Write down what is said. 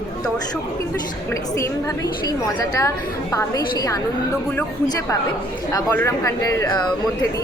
দর্শকও কিন্তু মানে সেমভাবেই সেই মজাটা পাবে, সেই আনন্দগুলো খুঁজে পাবে বলরাম কাণ্ডের মধ্যে দিয়ে।